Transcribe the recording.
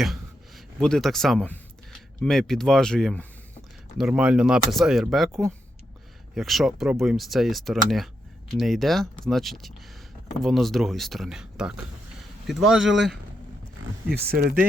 Буде так само. Ми підважуємо нормально напис аербеку. Якщо пробуємо з цієї сторони, не йде, значить, воно з другої сторони. Так. Підважили. І всередині.